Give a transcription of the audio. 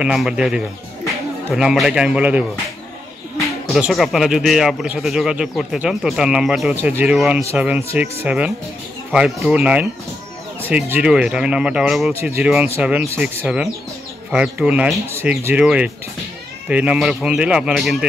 Number দিয়ে দিবেন। তো নাম্বারটাকে আমি বলে দেবো। তো দর্শক, আপনারা যদি আপুর সাথে যোগাযোগ করতে চান তো তার নাম্বারটি হচ্ছে 01767529608। আমি নাম্বারটা আবারও বলছি, 01767529608। তো এই নাম্বারে ফোন দিলে আপনারা কিন্তু।